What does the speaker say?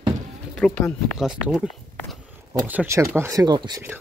프로판 가스통을 설치할까 생각하고 있습니다.